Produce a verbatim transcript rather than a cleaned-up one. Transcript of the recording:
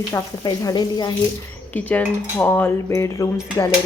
साफसफाई झालेली आहे. Kitchen, hall, bedrooms, gallery.